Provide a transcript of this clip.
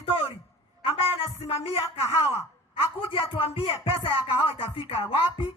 Tori ambaye anasimamia kahawa akuje atuambie pesa ya kahawa itafika wapi.